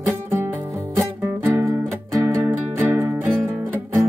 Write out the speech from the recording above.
(no speech)